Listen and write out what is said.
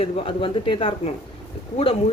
அது வந்துட்டே தான் இருக்கணும். கூட.